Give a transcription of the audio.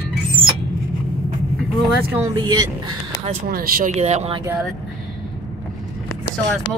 Well, that's gonna be it. I just wanted to show you that when I got it. So that's